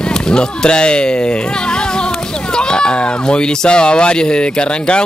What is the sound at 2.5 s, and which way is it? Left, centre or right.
Speech, left.